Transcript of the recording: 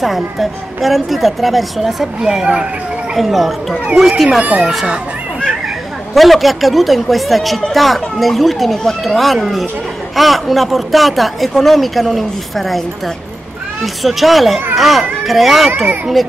Garantita attraverso la sabbiera e l'orto. Ultima cosa, quello che è accaduto in questa città negli ultimi 4 anni ha una portata economica non indifferente. Il sociale ha creato un